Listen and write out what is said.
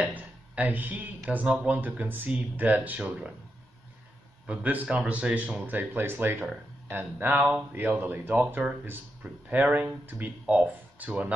And he does not want to conceive dead children. But this conversation will take place later. And now the elderly doctor is preparing to be off to another.